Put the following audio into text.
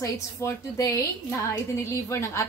Message for today na idineliver ng ating